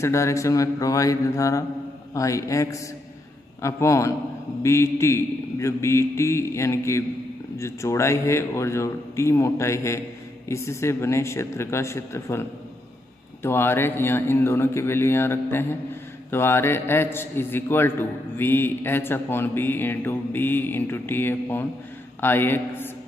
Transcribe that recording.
Direction में प्रवाहित धारा I X upon B T, जो बी टी यानी कि जो चौड़ाई है और जो टी मोटाई है, इससे बने क्षेत्र का क्षेत्रफल। तो आर एच यहाँ इन दोनों की वैल्यू यहाँ रखते हैं, तो R H is equal to V H upon B into B into T upon I X।